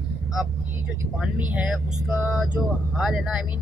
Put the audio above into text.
आपकी जो इकॉनमी है उसका जो हाल है ना, I mean.